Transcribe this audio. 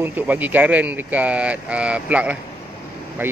Untuk bagi current dekat plug lah. Bagi.